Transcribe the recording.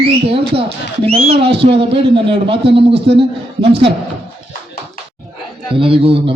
ಅಂತ ಹೇಳ್ತಾ ನಿಮ್ಮೆಲ್ಲರ ಆಶೀರ್ವಾದ ಬೇಡಿ ನಾನು ಎರಡು ಮಾತನ್ನು ಮುಗಿಸ್ತೇನೆ. ನಮಸ್ಕಾರ. ಎಲ್ಲರಿಗೂ.